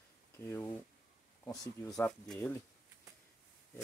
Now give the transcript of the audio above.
Que eu consegui o zap dele.